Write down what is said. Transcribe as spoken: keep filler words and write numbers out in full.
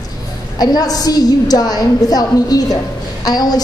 I did not see you dying without me either. I only